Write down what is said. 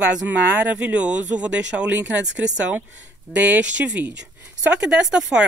Vaso maravilhoso, vou deixar o link na descrição deste vídeo. Só que desta forma